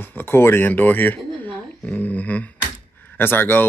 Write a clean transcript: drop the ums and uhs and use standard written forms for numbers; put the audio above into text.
Accordion door here. Isn't it nice? Mm-hmm. That's our goal.